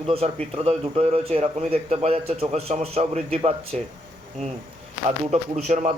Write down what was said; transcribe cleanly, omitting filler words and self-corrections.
দোষ আর পিতৃদোষ দুটোই রয়েছে, এরকমই দেখতে পাওয়া যাচ্ছে। চোখের সমস্যাও বৃদ্ধি পাচ্ছে। আর দুটো পুরুষের মাধ্যমে।